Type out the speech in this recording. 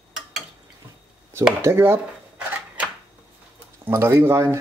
So, Deckel ab, Mandarinen rein.